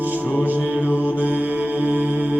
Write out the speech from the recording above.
Чужі люди.